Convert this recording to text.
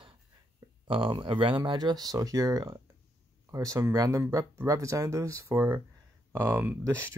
A random address. So here are some random representatives for this.